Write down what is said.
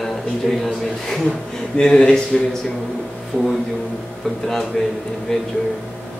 Enjoy namin. Hindi na na-experience yung food, yung pag-travel, adventure.